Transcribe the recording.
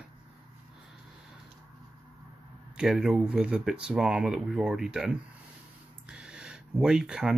Get it over the bits of armour that we've already done. Where you can,